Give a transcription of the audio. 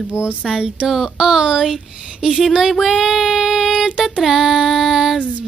Voz alto hoy, y si no hay vuelta atrás.